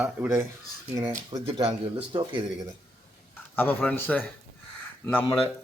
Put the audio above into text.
ഇവിടെ ഇങ്ങനെ fridge ടാങ്കുകളിൽ stock ചെയ്തിരിക്കുന്നത്. അപ്പോൾ ഫ്രണ്ട്സ്, നമ്മൾ